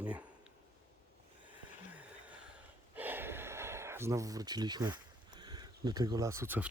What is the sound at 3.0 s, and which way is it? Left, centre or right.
Gasp, centre.